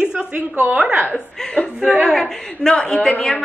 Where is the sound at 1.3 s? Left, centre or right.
Centre.